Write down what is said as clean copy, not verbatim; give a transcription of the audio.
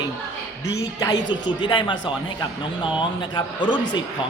ดีใจสุดๆที่ได้มาสอนให้กับน้องๆนะครับ รุ่น 10 ของ